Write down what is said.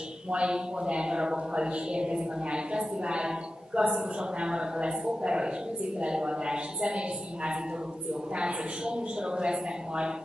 Mai modern darabokkal is érkezik a nyári fesztivál. Klasszikusoknál maradva lesz opera és musical előadás, zenés színházi produkciók, tánc és showműsorok lesznek majd.